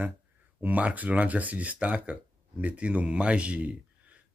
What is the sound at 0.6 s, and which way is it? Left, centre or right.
Speech, right.